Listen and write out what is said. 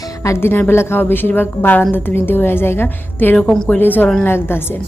আর দিনের বেলা খাওয়া বেশিরভাগ বারান্দাতে মধ্যে হয়ে জায়গা, তো এরকম করে চলন লাগতাছে।